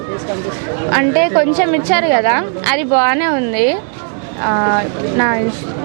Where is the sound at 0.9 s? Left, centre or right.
Right.